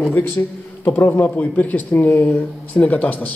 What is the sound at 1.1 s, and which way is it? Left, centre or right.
Speech, left.